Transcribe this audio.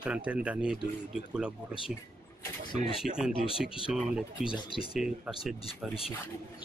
Trentaine d'années de collaboration. Donc je suis un de ceux qui sont les plus attristés par cette disparition.